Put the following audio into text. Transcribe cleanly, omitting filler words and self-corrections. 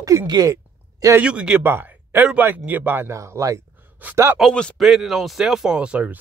You can get by. Everybody can get by now. Like, stop overspending on cell phone service.